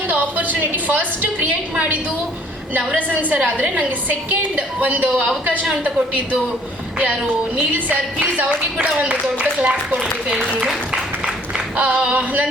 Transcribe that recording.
ಒಂದು opportunity first create ಮಾಡಿದ್ದು Navarasan sir ಆದರೆ, ನನಗೆ ಸೆಕೆಂಡ್ ಒಂದು ಅವಕಾಶ ಅಂತ ಕೊಟ್ಟಿದ್ದು ಯಾರು? ನೀಲ್ ಸರ್. ಪ್ಲೀಸ್ ಅವ್ರಿಗೆ ಕೂಡ ಒಂದು ದೊಡ್ಡ ಕ್ಲಾಪ್ ಕೊಡಬೇಕು ಎಲ್ಲರೂ. ನನ್ನ.